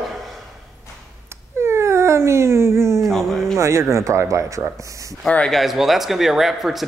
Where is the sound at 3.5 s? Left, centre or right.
Right.